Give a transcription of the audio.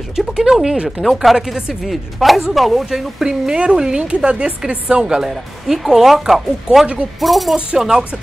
Tipo que nem o Ninja, que nem o cara aqui desse vídeo. Faz o download aí no primeiro link da descrição, galera. E coloca o código promocional que você tá